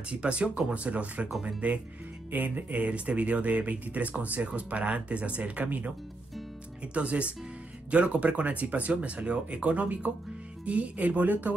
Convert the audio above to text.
Anticipación, como se los recomendé en este video de 23 consejos para antes de hacer el camino. Entonces, yo lo compré con anticipación, me salió económico y el boleto.